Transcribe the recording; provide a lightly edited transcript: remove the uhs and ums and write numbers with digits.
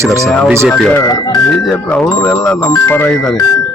Sir BJP. BJP ಅವರೆಲ್ಲ ನಮ್ಮ ಪರ ಇದ್ದಾರೆ.